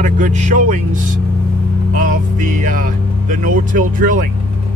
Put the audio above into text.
Of good showings of the no-till drilling.